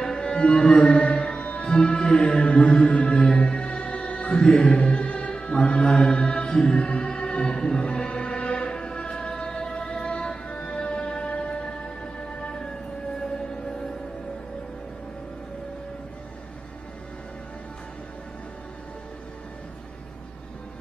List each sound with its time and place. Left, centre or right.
0.0 s music: centre